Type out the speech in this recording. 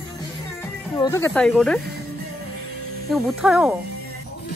이거 어떻게 타, 이거를? 이거 못 타요.